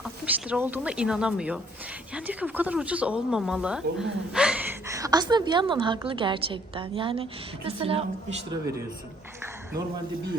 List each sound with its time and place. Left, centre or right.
0.0 s a woman's voice: centre